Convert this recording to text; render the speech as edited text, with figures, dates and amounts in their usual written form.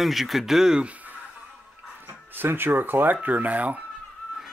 Things you could do, since you're a collector now,